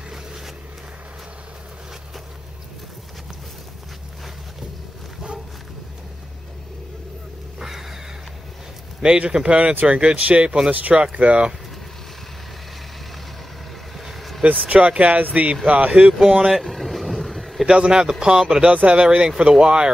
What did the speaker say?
Major components are in good shape on this truck though. This truck has the hoop on it. It doesn't have the pump, but it does have everything for the wire.